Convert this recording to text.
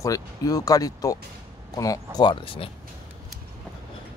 これユーカリとこのコアラですね。